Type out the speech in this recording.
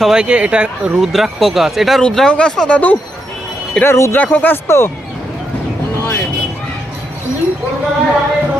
সবাইকে। এটা রুদ্রাক্ষ গাছ, এটা রুদ্রাক্ষ গাছ তো দাদু? এটা রুদ্রাক্ষ গাছ তো?